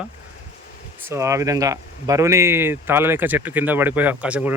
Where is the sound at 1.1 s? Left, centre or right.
Centre.